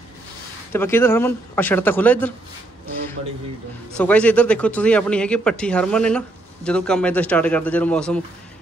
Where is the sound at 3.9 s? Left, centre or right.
Centre.